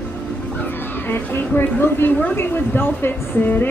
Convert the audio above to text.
And Ingrid will be working with dolphins.